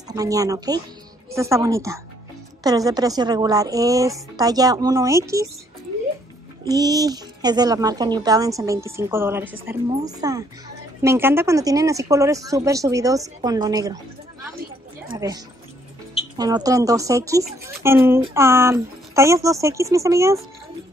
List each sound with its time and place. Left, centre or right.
0.1 s a woman's voice: centre
6.6 s a woman's voice: centre
15.1 s a woman's voice: centre